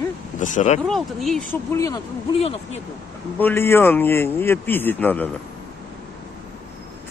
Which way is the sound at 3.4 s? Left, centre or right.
Centre.